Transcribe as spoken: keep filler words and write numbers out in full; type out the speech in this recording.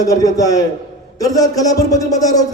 गरजेचं आहे. कर्जत खालापूरमधील माझा रोजगार.